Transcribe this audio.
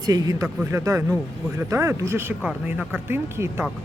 І він так виглядає, ну, виглядає дуже шикарно. І на картинці, і так.